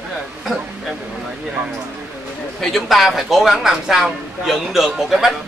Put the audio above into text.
Thì chúng ta phải cố gắng làm sao dựng được một cái vách.